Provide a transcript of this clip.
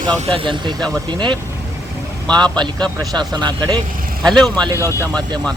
गावच्या जनतेच्या वतीने महापालिका प्रशासनाकडे हॅलो मालेगावच्या माध्यमातून.